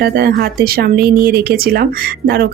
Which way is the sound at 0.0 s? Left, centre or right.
Right.